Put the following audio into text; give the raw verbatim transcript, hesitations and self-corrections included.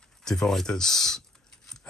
dividers.